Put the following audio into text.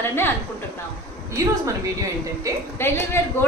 అనుకుంటున్నాము. ఈ రోజు మన వీడియో ఏంటంటే daily wear gold.